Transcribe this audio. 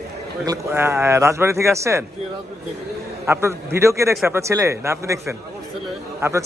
রাজবাড়ি থেকে আসছেন? আপনার ভিডিও কে দেখছে? আপনার ছেলে না আপনি দেখছেন? আপনার।